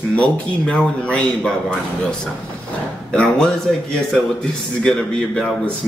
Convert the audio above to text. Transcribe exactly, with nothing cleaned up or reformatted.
Smoky Mountain Rain by Ronnie Wilson. And I want to take a guess at what this is gonna be about with.